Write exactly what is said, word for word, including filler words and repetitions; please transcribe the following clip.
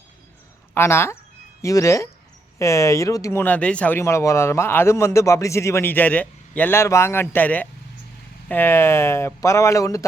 ஆனால் இவர் இருபத்தி மூணாந்தேதி சபரிமலை போகிறாராமா. அதுவும் வந்து பப்ளிசிட்டி பண்ணிட்டார், எல்லோரும் வாங்கன்ட்டார். பரவாயில்ல, ஒன்றும்.